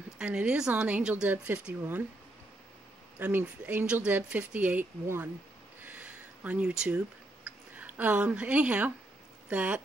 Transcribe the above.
And it is on Angel Deb 51. I mean, Angel Deb 58 1 on YouTube. Anyhow, that.